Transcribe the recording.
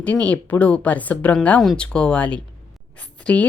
ఇంటిని ఎప్పుడూ పరిశుభ్రంగా ఉంచుకోవాలి. స్త్రీ.